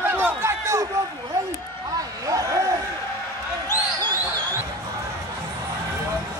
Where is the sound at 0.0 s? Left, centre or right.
Right.